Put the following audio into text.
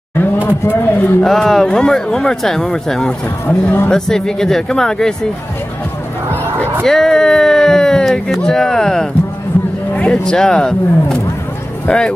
One more time, one more time, one more time. Let's see if you can do it. Come on, Gracie. Yay! Good job. Good job. All right.